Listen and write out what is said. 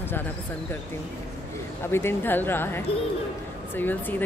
जाना पसंद करती हूँ। अभी दिन ढल रहा है, so you will see the